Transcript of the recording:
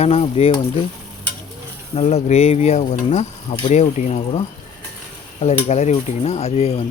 ஏன்னா அப்படியே வந்து நல்லா கிரேவியாக வரணும்னா அப்படியே விட்டிங்கன்னா கூட கலரி கலரி விட்டிங்கன்னா அதுவே வந்து.